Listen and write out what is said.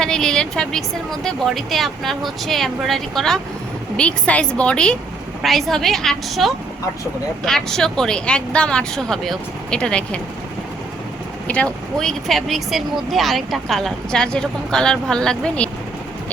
Linen ফ্যাব্রিক্সের মধ্যে বডিতে আপনার হচ্ছে এমব্রয়ডারি করা, big size body, price হবে 800। 800 করে একদম। 800 করে, একদম 800 হবে। এটা দেখেন, এটা ওই ফ্যাব্রিক্সের মধ্যে আরেকটা কালার, যার যেরকম কালার ভাল লাগবে নিয়ে।